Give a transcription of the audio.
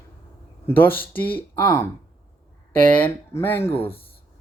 10টি আম, 10 ম্যাঙ্গোজ।